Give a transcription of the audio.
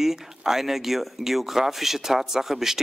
Eine geographische Tatsache.